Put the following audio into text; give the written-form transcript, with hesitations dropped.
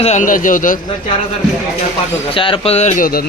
अंदाज जेवतात? 4,000, 4-5 हजार. 4-5 हजार जेवतात.